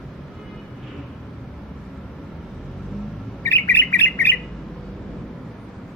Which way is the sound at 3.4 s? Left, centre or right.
Left.